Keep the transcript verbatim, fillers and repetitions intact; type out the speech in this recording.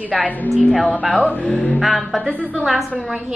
You guys in detail about. Um, but this is the last one right here.